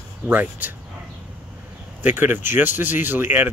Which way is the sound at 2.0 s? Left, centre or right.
Right.